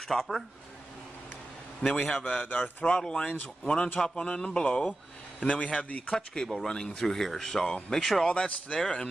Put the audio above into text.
Stopper. And then we have our throttle lines, one on top, one on below. And then we have the clutch cable running through here. So make sure all that's there. And